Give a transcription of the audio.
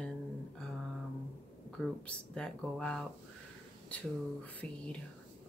Groups that go out to feed.